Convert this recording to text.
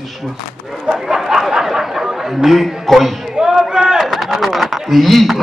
Èmi kọ yìí. Èyí.